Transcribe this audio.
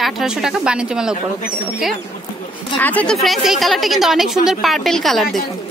1800 টাকা বাণিজ্য মেলা উপলক্ষে। ওকে, আচ্ছা তো ফ্রেন্ডস এই কালারটা কিন্তু অনেক সুন্দর, পার্পেল কালার দেখুন।